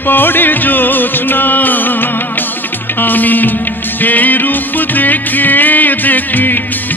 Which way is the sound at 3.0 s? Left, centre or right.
Left.